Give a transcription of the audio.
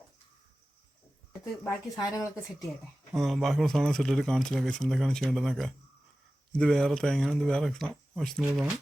അടുത്ത് ബാക്കി സാധനങ്ങളൊക്കെ സെറ്റ് ചെയ്യട്ടെ. ബാക്കിയുള്ള സാധനം സെറ്റ് ചെയ്ത് കാണിച്ചില്ല ഗൈസ്, എന്തൊക്കെയാണ് ചെയ്യേണ്ടതെന്നൊക്കെ. ഇത് വേറെ തേങ്ങ, ഇത് വേറെ ആവശ്യത്തിനുള്ളതാണ്.